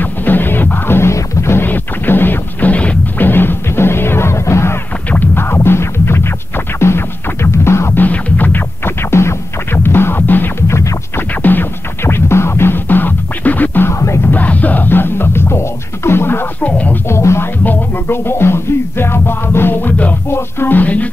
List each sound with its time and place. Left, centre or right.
0.0 s music: left
3.3 s music: left
5.1 s music: left
8.0 s music: left
10.7 s music: left
11.1 s music: left
13.9 s music: left
14.2 s music: left
16.6 s music: left
17.1 s music: left